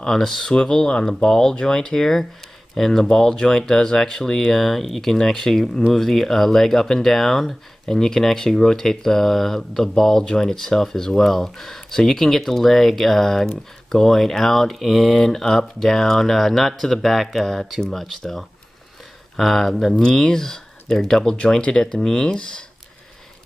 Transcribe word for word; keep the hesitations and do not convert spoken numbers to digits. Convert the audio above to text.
On a swivel on the ball joint here, and the ball joint does actually, uh, you can actually move the uh, leg up and down, and you can actually rotate the, the ball joint itself as well. So you can get the leg uh, going out, in, up, down, uh, not to the back uh, too much though. Uh, the knees, they're double jointed at the knees.